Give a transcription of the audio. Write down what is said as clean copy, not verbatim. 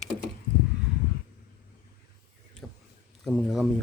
ครับเครื่องมือแล้วก็มี